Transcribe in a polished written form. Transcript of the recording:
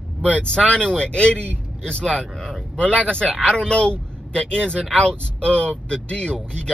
But signing with Eddie, it's like, but like I said, I don't know the ins and outs of the deal he got.